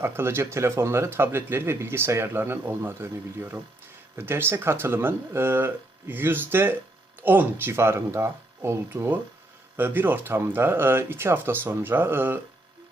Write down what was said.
Akıllı cep telefonları, tabletleri ve bilgisayarlarının olmadığını biliyorum. Derse katılımın %10 civarında olduğu bir ortamda 2 hafta sonra.